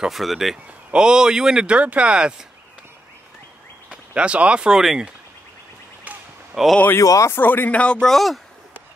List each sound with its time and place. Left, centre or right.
0.0 s speech: centre
0.9 s speech: centre
3.9 s speech: centre
6.1 s a sound: right
6.5 s speech: centre
7.0 s speech: left
7.2 s speech: left
7.7 s speech: centre
8.1 s speech: centre